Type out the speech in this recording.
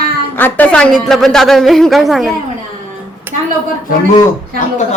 आता सांगितलं, पण दादा मी काय सांगत. म्हणा, सांग लवकर कोण आहे? शंभू. सांग लवकर.